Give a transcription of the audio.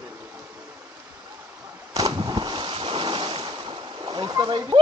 Ahí está, baby.